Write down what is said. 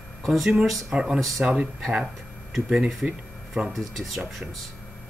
Consumers are on a solid path to benefit from these disruptions.